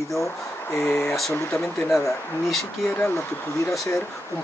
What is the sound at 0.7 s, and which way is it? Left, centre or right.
Speech, left.